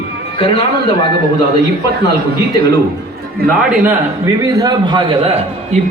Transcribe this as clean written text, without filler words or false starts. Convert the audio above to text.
ಕರ್ಣಾನಂದವಾಗಬಹುದಾದ 24 ಗೀತೆಗಳು ನಾಡಿನ ವಿವಿಧ ಭಾಗದ.